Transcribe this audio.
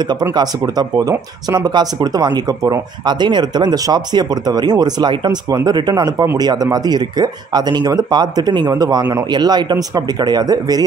அதுக்கப்புறம் காசு கொடுத்தா போதும். ஸோ நம்ம காசு கொடுத்து வாங்கிக்க போகிறோம். அதே நேரத்தில் இந்த ஷாப்ஸியை பொறுத்தவரையும் ஒரு சில ஐட்டம்ஸ்க்கு வந்து ரிட்டன் அனுப்ப முடியாத மாதிரி இருக்குது. அதை நீங்கள் வந்து பார்த்துட்டு நீங்கள் வந்து வாங்கணும். எல்லா ஐட்டம்ஸ்க்கும் அப்படி கிடையாது. வெரி.